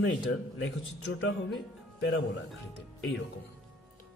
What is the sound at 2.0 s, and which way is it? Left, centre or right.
Speech, left.